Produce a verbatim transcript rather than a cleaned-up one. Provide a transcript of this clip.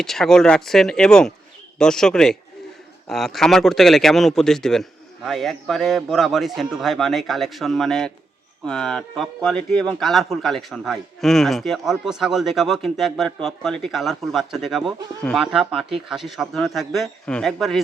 ছাগল রাখছেন এবং দর্শকরে আহ, খামার করতে গেলে কেমন উপদেশ দিবেন? ভাই, একবারে বরাবরই সেন্টু ভাই মানে কালেকশন মানে টপ কোয়ালিটি এবং কালারফুল কালেকশন ভাই। হুম, হুম। আজকে অল্প ছাগল দেখাবো, কিন্তু একবারে top quality colourful বাচ্চা দেখাবো। পাঁঠা, পাঁঠি, খাসি সব ধরনের থাকবে। একবার।